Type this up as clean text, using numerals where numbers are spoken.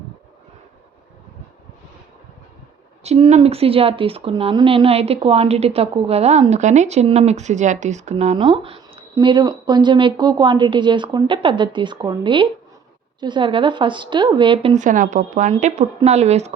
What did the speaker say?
చిన్న mixie jar తీసుకున్నాను నేను. అయితే క్వాంటిటీ తక్కువ కదా, అందుకని చిన్న మిక్సీ జార్ తీసుకున్నాను. మీరు కొంచెం ఎక్కువ క్వాంటిటీ చేసుకుంటే పెద్దది తీసుకోండి. చూసారు కదా, ఫస్ట్ వేపిన శనగపప్పు అంటే పుట్నాలు వేసుకో.